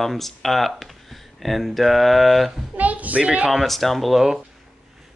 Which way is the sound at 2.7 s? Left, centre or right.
Right.